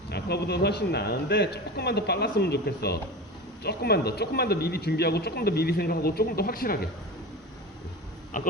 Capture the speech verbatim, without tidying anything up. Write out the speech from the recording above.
아까보다 훨씬 나은데 조금만 더 빨랐으면 좋겠어. 조금만 더, 조금만 더 미리 준비하고 조금 더 미리 생각하고 조금 더 확실하게. 아까.